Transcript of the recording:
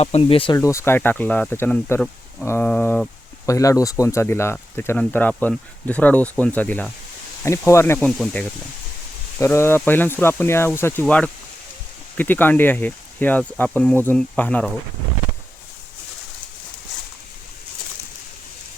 आपण basal dose काय टाकला, त्याच्यानंतर पहिला डोस कोणचा दिला, त्याच्यानंतर आपण दुसरा डोस कोणचा दिला आणि फवारण्या कोणकोणत्या घेतल्या. तर पहिल्यांदा सुरू आपण या ऊसाची वाढ किती कांडी आहे हे आज आपण मोजून पाहणार आहोत.